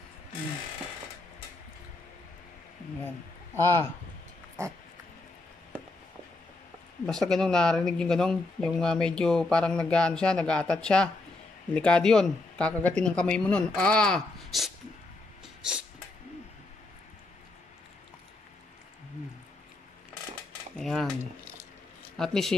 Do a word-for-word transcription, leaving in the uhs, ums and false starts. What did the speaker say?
Hmm. Ayan. Ah. Basta ganun, narinig yung ganun, yung uh, medyo parang nag-ano siya, nag-aatat siya. Delikado yun. Kakagatin ng kamay mo nun. Ah! Ayan. At least.